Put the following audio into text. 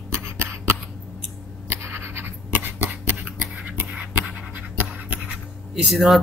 इसी तरह।